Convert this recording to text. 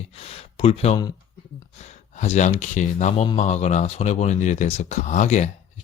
불평하지 않기, 남 원망하거나 손해보는 일에 대해서 강하게.